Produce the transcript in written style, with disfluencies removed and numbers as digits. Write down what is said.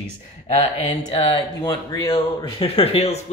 And you want real, real.